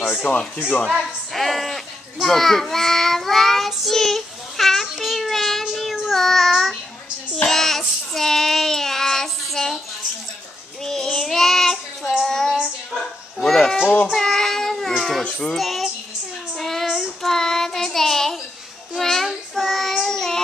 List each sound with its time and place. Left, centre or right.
0.2 s speech: centre
0.8 s speech: centre
2.2 s child singing: centre
10.8 s child singing: centre
13.4 s a sound: centre
14.1 s cat: centre
15.4 s child singing: centre